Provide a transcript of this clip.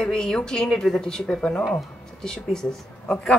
Maybe you cleaned it with the tissue paper, no? The tissue pieces. Okay, come.